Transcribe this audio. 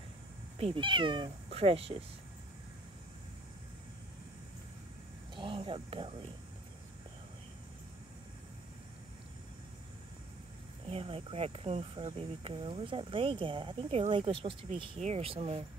Baby girl, precious. Dang, that belly. This belly. You have like raccoon fur, baby girl. Where's that leg at? I think your leg was supposed to be here somewhere.